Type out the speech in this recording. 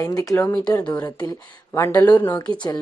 5 kilometre தூரத்தில் வண்டலூர் நோக்கி.